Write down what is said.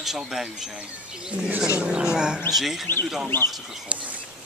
Zal bij u zijn. Zegene u de Almachtige God.